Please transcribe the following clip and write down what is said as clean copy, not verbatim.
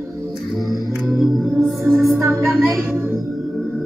ס'איז סתם גן עדן.